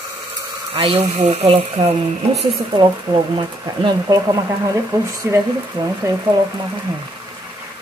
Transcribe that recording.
Aí eu vou colocar um... Não sei se eu coloco logo o macarrão. Não, vou colocar o macarrão depois, se estiver tudo pronto, aí eu coloco o macarrão.